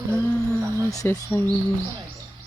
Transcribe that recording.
아, 세상에.